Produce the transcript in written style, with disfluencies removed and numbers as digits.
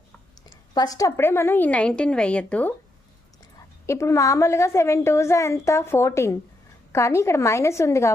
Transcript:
First అప్పుడే మనం ఈ 19 వేయద్దు. ఇప్పుడు మామూలుగా 7 2 ఎంత? 14. కానీ ఇక్కడ మైనస్ ఉంది.